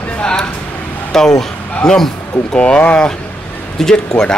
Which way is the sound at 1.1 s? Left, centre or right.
Centre.